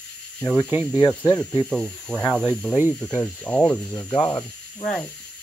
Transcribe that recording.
You know, we can't be upset at people for how they believe because all of it is of God. Right.